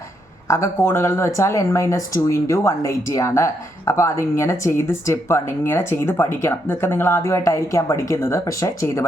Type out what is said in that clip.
അകക്കോണുകൾ എന്ന് വെച്ചാൽ n - 2 into 180 ആണ്. അപ്പോൾ അതിങ്ങനെ ചെയ്ത് സ്റ്റെപ്പാണ്, ഇങ്ങനെ ചെയ്ത് പഠിക്കണം. ഇതൊക്കെ നിങ്ങൾ ആദ്യമായിട്ടായിരിക്കാം പഠിക്കുന്നത്, പക്ഷേ ചെയ്ത്.